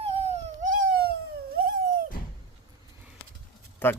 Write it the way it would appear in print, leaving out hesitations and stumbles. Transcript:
Так.